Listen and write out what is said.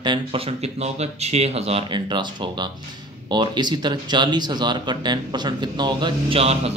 10% कितना होगा? 6,000 इंटरेस्ट होगा। और इसी तरह 40,000 का 10% कितना होगा? 4,000।